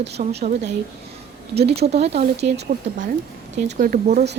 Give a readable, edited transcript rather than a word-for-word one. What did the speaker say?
সমস্যা হবে। তাই যদি ছোট হয় তাহলে চেঞ্জ করতে পারেন, চেঞ্জ করে একটু বড়।